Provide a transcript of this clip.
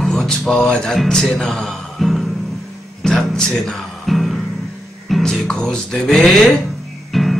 খোঁজ পাওয়া যাচ্ছে না, যাচ্ছে না। যে খোঁজ দেবে।